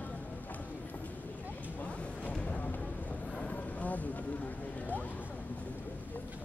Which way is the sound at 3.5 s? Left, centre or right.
Left.